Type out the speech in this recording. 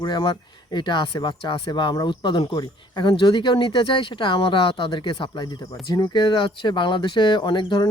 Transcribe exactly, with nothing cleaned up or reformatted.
আমার এটা আছে, বাচ্চা আছে বা আমরা উৎপাদন করি। এখন যদি কেউ নিতে চায় সেটা আমরা তাদেরকে সাপ্লাই দিতে পারি। ঝিনুকের আছে বাংলাদেশে অনেক ধরনের।